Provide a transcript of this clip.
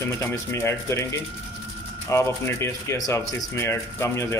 चम्मच हम इसमें ऐड करेंगे। आप अपने टेस्ट के हिसाब से इसमें ऐड कम या ज़्यादा।